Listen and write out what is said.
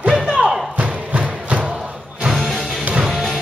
天道。